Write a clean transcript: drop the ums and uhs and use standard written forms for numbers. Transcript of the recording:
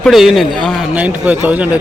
ఇప్పుడే ఈయనది 95,000.